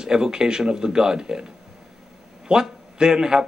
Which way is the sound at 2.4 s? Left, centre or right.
Centre.